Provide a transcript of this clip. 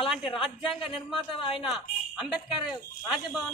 అలాంటి రాజ్యాంగ నిర్మాత అయిన అంబేద్కర్ రాజభవన్.